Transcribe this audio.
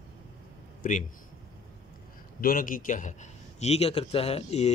दोनों की क्या है, ये क्या करता है? ये।